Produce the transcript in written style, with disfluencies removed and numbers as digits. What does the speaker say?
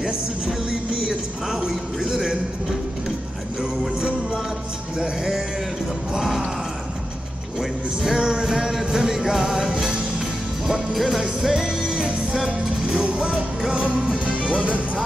Yes, it's really me, it's Maui, breathe it in. I know it's a lot, the hair, the bod. When you're staring at a demigod, what can I say except you're welcome for the time.